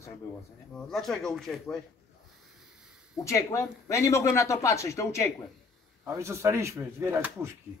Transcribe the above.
Było, co nie? No, dlaczego uciekłeś? Uciekłem? Bo ja nie mogłem na to patrzeć, to uciekłem. A my zostaliśmy zbierać puszki.